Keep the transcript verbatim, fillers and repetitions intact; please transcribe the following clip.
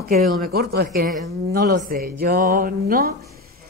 ¿Qué dedo me corto? Es que no lo sé. Yo no.